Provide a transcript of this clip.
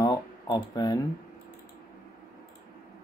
Now open.